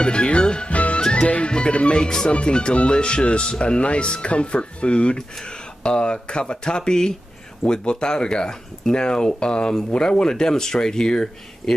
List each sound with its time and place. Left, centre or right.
0.0 s speech: left
0.7 s music: left
1.0 s speech: left
2.0 s speech: centre